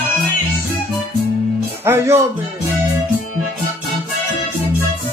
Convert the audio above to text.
Ay, hombre.